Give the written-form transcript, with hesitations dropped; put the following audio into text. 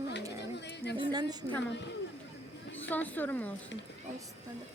Yani. Elimden düşmüyor. Tamam. Son sorum olsun. Olsun hadi.